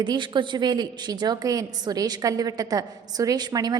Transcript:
Ratheesh Kochuvelil, Shijo KN, Suresh Kalluvettath, Suresh Manimala.